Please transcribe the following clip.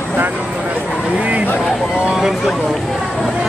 Tanong mo na. Ganda ba?